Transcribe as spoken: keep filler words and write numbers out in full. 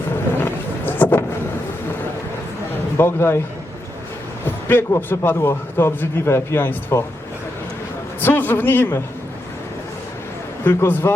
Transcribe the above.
Bogdaj, w piekło przepadło to obrzydliwe pijaństwo. Cóż w nim? Tylko zwa...